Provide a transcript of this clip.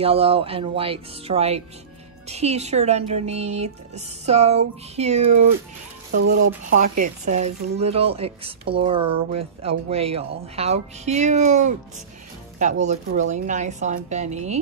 Yellow and white striped t-shirt underneath. So cute. The little pocket says Little Explorer with a whale. How cute. That will look really nice on Benny.